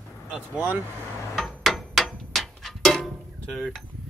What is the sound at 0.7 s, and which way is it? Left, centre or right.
Speech, right.